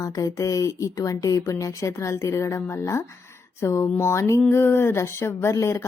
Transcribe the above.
మాకైతే ఇటువంటి పుణ్యక్షేత్రాలు తిరగడం వల్ల. So morning rush ఎవ్వరు లేరు.